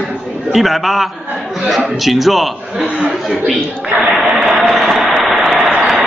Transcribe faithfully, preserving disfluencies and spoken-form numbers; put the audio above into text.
一百八，请坐。选 B。